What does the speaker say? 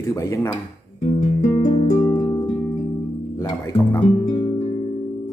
Thứ bảy giáng 5, La 7 cộng 5.